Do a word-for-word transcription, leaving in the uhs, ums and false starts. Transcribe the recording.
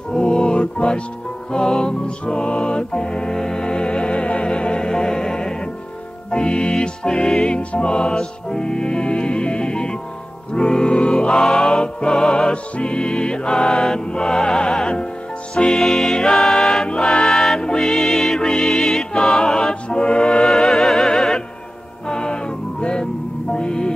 Before Christ comes again. These things must be throughout the sea and land. Sea and land, we read God's word, and then we